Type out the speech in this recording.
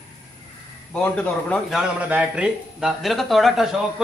Bond തുറക്കണം. ഇതാണ് നമ്മുടെ ബാറ്ററി. ഇതിലൊക്കെ തൊടട്ടോ, ഷോക്ക്.